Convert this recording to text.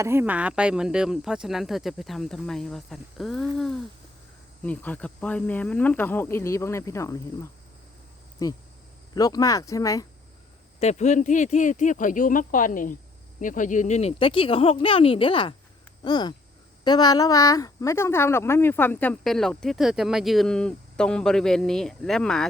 ให้หมาไปเหมือนเดิม เพราะฉะนั้นเธอจะไปทำทำไมวะสันเออ นี่คอยกับป้อยแม่มันก็หกอีหลีบางในพี่น้องนี่เห็นบ่ นี่ รกมากใช่ไหม แต่พื้นที่ที่ข่อยอยู่มาก่อนนี่ นี่ข่อยยืนอยู่นี่แต่กี้ก็หกแนวนี่เด้อล่ะ เออ แต่ว่าแล้วว่าไม่ต้องทำหรอกไม่มีความจำเป็นหรอกที่เธอจะมายืนตรงบริเวณนี้ และหมา